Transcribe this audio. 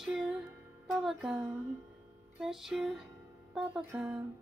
Chew bubblegum, let's chew bubblegum.